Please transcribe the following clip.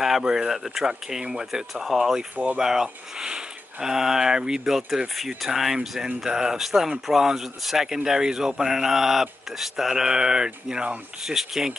Carburetor that the truck came with. It's a Holley 4-barrel. I rebuilt it a few times and still having problems with the secondaries opening up, the stutter, you know, just can't.